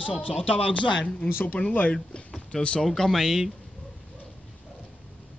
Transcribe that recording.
Só, pessoal, estava a gozar, não sou paneleiro. Então só, calma aí.